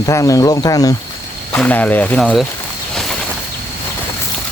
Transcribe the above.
ทางหนึ่งลงทางหนึ่ง เฮ็ดนาเลยอะพี่น้องเอ้ย